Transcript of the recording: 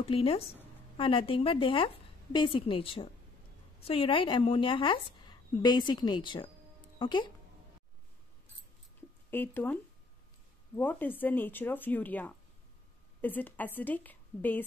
Cleaners are nothing but they have basic nature. So you write ammonia has basic nature. Okay. Eighth one, what is the nature of urea? Is it acidic, basic?